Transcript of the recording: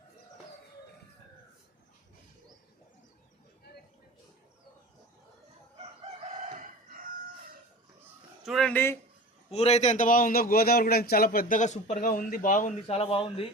చూడండి ఊరైతే ఎంత బాగుందో, గోదావరి కూడా చాలా పెద్దగా సూపర్గా ఉంది, బాగుంది, చాలా బాగుంది.